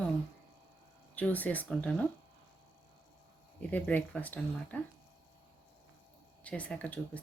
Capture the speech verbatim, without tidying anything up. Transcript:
Juice చేసుకుంటాను. ఇదే breakfast అనమాట. చేశాక చూపిస్తాను.